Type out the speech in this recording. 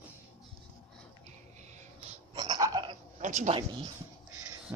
Don't you bite me.